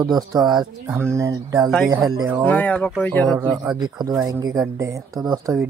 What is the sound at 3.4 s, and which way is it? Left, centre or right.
Speech, centre.